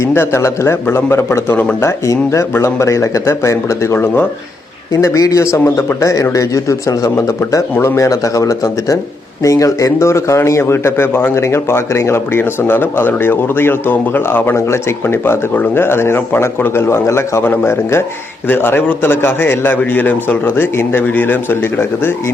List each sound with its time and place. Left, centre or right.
0.0 s a man's voice: left